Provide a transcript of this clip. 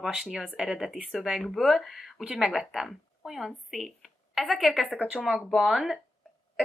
Olvasni az eredeti szövegből, úgyhogy megvettem. Olyan szép. Ezek érkeztek a csomagban.